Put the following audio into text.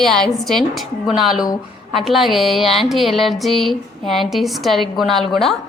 Accident గుణాలు, అట్లాగే anti allergy, anti historic గుణాలు కూడా.